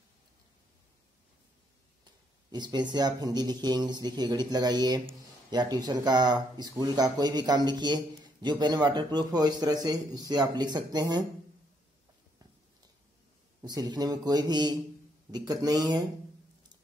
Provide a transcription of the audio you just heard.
इस पेन से आप हिंदी लिखिए, इंग्लिश लिखिए, गणित लगाइए या ट्यूशन का, स्कूल का कोई भी काम लिखिए। जो pen water proof हो इस तरह से उससे आप लिख सकते हैं, उसे लिखने में कोई भी दिक्कत नहीं है।